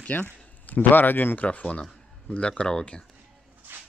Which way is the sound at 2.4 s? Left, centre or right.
Left.